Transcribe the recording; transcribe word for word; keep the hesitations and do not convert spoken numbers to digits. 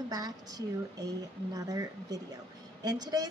Back to another video. In today's